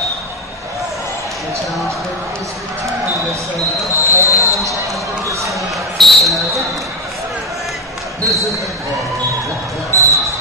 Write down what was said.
The challenge group is returning this over, and the challenge group is sending back to center again. Here's the